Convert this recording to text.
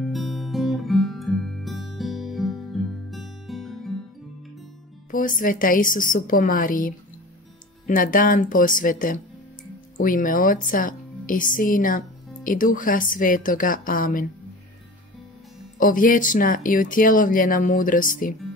Posveta Isusu po Mariji. Na dan posvete. U ime Oca i Sina i Duha Svetoga. Amen. O vječna i utjelovljena mudrosti,